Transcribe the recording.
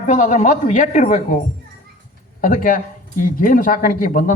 ಅದರ ಮಹತ್ವ ಎಟ್ಟಿರಬೇಕು. ಅದಕ್ಕೆ ಈ ಜೇನು ಸಾಕಾಣಿಕೆ ಬಂದ.